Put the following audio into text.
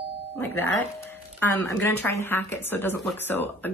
Like that. I'm gonna try and hack it so it doesn't look so